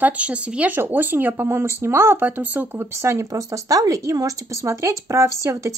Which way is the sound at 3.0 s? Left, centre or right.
Right.